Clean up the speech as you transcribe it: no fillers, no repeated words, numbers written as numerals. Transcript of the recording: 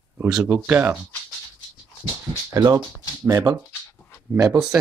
Who's a good girl? Hello, Mabel. Mabel, say.